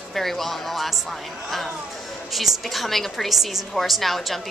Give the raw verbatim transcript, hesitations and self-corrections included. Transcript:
Very well on the last line. Um, she's becoming a pretty seasoned horse now with jumping.